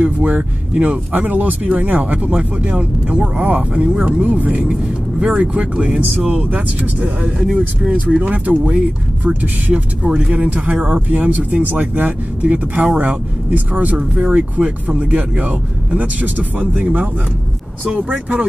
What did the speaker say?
Where, you know, I'm in a low speed right now. I put my foot down and we're off. I mean, we are moving very quickly. And so that's just a new experience where you don't have to wait for it to shift or to get into higher RPMs or things like that to get the power out. These cars are very quick from the get-go, and that's just a fun thing about them. So brake pedal